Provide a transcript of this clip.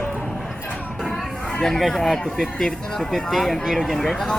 Yan guys, 250, 250 ang kilo dyan guys.